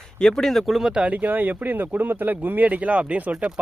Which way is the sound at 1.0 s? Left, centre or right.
Right.